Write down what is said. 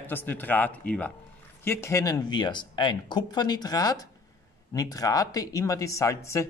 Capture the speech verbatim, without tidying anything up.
Das Nitrat über. Hier kennen wir es. Ein Kupfernitrat, Nitrate immer die Salze.